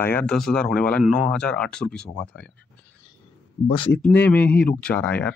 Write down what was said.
यार, 10,000 होने वाला, 9,800 रुपीज़ हुआ था यार, बस इतने में ही रुक जा रहा है यार।